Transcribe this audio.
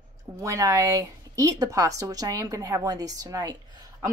When I eat the pasta, which I am going to have one of these tonight, I'm